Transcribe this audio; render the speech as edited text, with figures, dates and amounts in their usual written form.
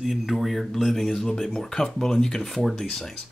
Where you're living is a little bit more comfortable and you can afford these things.